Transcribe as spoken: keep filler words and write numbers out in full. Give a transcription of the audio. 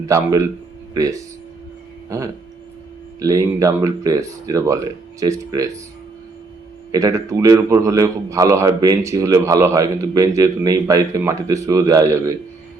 Dumbbell press, হ্যাঁ, laying dumbbell press যেটা বলে, চেস্ট প্রেস। এটা একটা টুলের উপর হলে খুব ভালো হয়, বেঞ্চি হলে ভালো হয়, কিন্তু বেঞ্চ যেহেতু নেই বাড়িতে, মাটিতে শুয়েও দেওয়া যাবে।